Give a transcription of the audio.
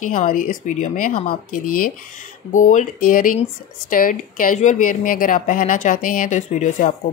हमारी इस वीडियो में हम आपके लिए gold earrings stud casual wear में अगर आप पहनना चाहते हैं तो इस वीडियो से आपको।